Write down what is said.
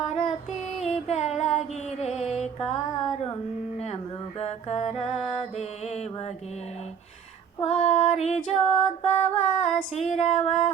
ಆರತಿ ಬೆಳಗಿರೆ ಕಾರುಣ್ಯ ಮೃಗಕರ ದೇವಗೆ. ವಾರಿಜೋದ್ಭವ ಶಿರವ.